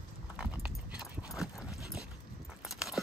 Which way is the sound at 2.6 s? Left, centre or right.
Centre.